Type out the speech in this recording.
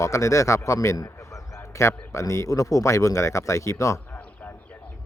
อกกันเลยเด้อครับคอมเมนต์ แคปอันนี้อุณหภูมิมาให้เบิ่งกันเลยครับใต้คลิปเนาะ